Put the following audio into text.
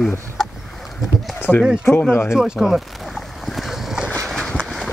Zu dem Turm Okay, ich gucke, dass ich zu euch da hinten. komme.